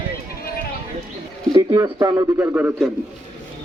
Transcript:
দ্বিতীয় স্থান অধিকার করেছেন।